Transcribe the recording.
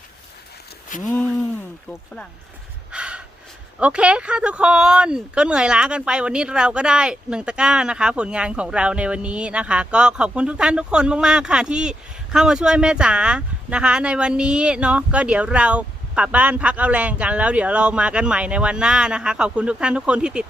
กบฝรั่ง โอเคค่ะทุกคนก็เหนื่อยล้ากันไปวันนี้เราก็ได้หนึ่งตะกร้านะคะ ผลงานของเราในวันนี้นะคะ ก็ขอบคุณทุกท่านทุกคนมากๆค่ะที่เข้ามาช่วยแม่จ๋านะคะ ในวันนี้เนาะก็เดี๋ยวเรากลับบ้านพักเอาแรงกันแล้วเดี๋ยวเรามากันใหม่ในวันหน้านะคะ ขอบคุณทุกท่านทุกคนที่ติด